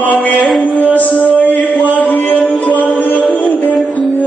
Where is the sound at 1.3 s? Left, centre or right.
Left.